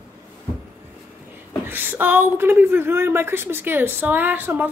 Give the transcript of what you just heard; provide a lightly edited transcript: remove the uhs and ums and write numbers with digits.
So we're gonna be reviewing my Christmas gifts. So I have some other.